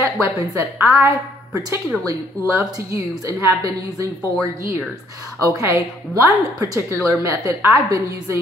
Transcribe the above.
Weapons that I particularly love to use and have been using for years. Okay, one particular method I've been using